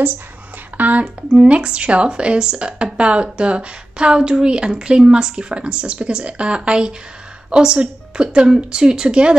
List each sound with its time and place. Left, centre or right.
0.7 s speech: right
1.0 s a woman's voice: centre